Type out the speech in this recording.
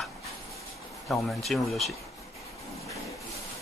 让我们进入游戏。